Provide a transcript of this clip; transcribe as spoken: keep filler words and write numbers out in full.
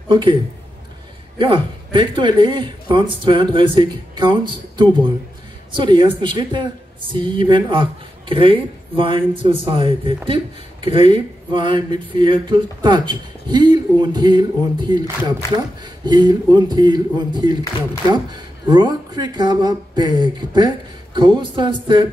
Okay. Ja, Back to L A, Tanz zweiunddreißig, Counts, Two Ball. So, die ersten Schritte, sieben, acht. Grapevine zur Seite, Tip, Grapevine mit Viertel Touch. Heel und Heel und Heel, Klapp, Klapp. Heel und Heel und Heel, Klapp, Klapp. Rock, Recover, Back, Back, Coaster, Step.